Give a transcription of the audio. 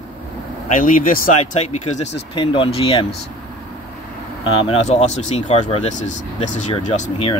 I leave this side tight because this is pinned on GMs. And I've also seen cars where this is your adjustment here.